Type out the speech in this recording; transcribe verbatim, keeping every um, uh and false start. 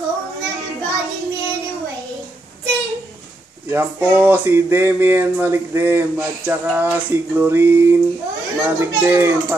Everybody anyway. Ting! Yan po si Damien Malicdem at saka si Glorine Malicdem.